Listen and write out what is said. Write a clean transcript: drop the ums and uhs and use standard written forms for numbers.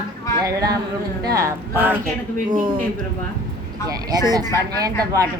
எல்லாம் முடிந்தா பாட்டு. எனக்கு வெட்டிங் டே பிரபா. எந்த பாட்டு?